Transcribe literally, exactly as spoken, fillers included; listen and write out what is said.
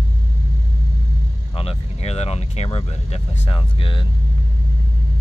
I don't know if you can hear that on the camera, but it definitely sounds good.